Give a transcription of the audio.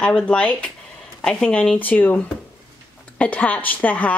I would like. I think I need to attach the hat.